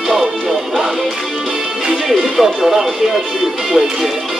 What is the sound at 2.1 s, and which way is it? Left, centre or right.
Music, centre.